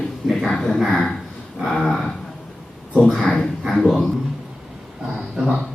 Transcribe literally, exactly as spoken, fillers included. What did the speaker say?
ในการพัฒนา โครงข่ายทางหลวง จังหวัด